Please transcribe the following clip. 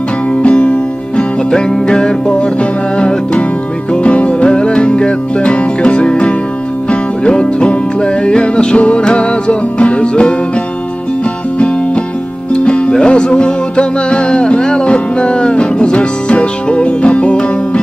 A tengerparton álltunk, mikor elengedtem kezét, hogy otthont leljen a sorházak között. De azóta már eladnám az összes holnapom.